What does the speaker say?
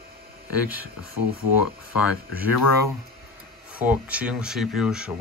X4450, 4 Xeon CPUs,